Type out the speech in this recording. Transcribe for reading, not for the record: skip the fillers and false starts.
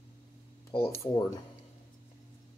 Pull it forward.